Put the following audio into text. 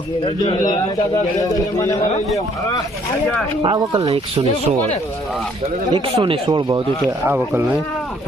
આ વકલના 116, 116 ભાવ છે આ વકલના.